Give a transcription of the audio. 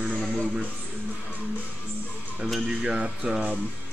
Learning the movement. And then you got